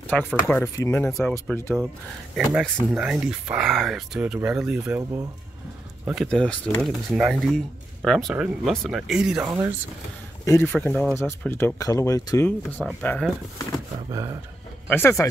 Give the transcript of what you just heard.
Talked for quite a few minutes. That was pretty dope. Air Max 95, dude, readily available. Look at this, dude. Look at this. 90, or I'm sorry, less than that. $80. 80 freaking dollars. That's pretty dope colorway too. That's not bad. Not bad. I said size.